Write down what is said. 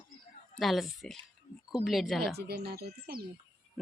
झालंच असेल, खूप लेट झालं. भाजी देणार होती का नाही?